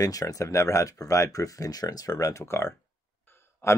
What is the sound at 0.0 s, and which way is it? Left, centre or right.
Speech, left.